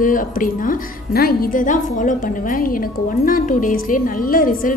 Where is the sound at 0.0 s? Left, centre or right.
Left.